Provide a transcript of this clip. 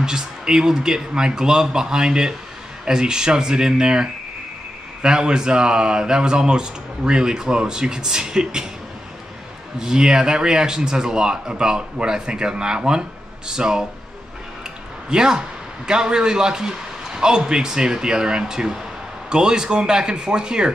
Just able to get my glove behind it as he shoves it in there. That was almost really close. You can see. Yeah, that reaction says a lot about what I think on that one. So, yeah, got really lucky. Oh, big save at the other end too. Goalie's going back and forth here.